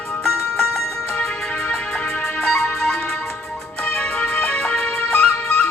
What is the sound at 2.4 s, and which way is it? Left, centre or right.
Music, centre.